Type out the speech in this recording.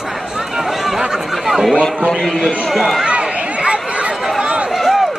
The 1 Cornelius Scott.